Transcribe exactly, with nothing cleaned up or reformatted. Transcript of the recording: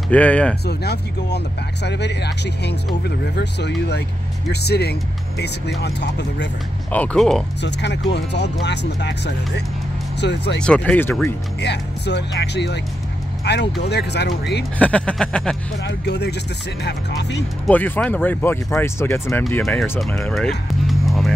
Yeah, yeah. So now if you go on the back side of it, it actually hangs over the river. So you like, you're sitting basically on top of the river. Oh, cool. So it's kind of cool, and it's all glass on the back side of it. So it's like... So it pays to read. Yeah. So it actually, like, I don't go there because I don't read, but I would go there just to sit and have a coffee. Well, if you find the right book, you probably still get some M D M A or something in it, right? Yeah. Oh, man.